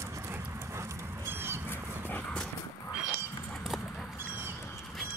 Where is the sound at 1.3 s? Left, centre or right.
Right.